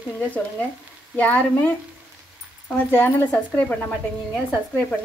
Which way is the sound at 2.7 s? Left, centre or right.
Left.